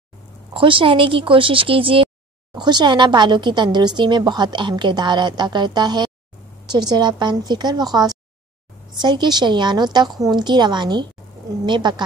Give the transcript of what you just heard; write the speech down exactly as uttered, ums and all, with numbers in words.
खुश रहने की कोशिश कीजिए। खुश रहना बालों की तंदुरुस्ती में बहुत अहम किरदार अदा करता है। चिड़चिड़ापन, फ़िक्र व खौफ सर की शरियानों तक खून की रवानी में बका।